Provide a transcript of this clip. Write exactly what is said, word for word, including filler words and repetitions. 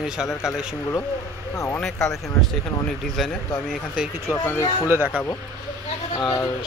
শালের কালেকশনগুলো, হ্যাঁ অনেক কালেকশন আসছে এখানে, অনেক ডিজাইনের। তো আমি এখান থেকে কিছু আপনাদের খুলে দেখাবো। আর।